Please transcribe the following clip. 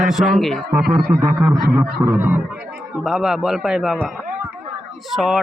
সঙ্গে। অপরকে দেখার সুযোগ করে দাও। বাবা বল পায়, বাবা শট।